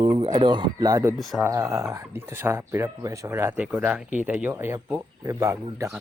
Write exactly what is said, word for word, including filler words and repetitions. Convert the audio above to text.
Ano, plano do sa dito sa pinapwesto natin. Kung nakikita nyo, ayan po, may bagong naka.